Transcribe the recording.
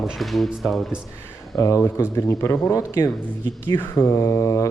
Ще будуть ставитись легкозбірні перегородки, в яких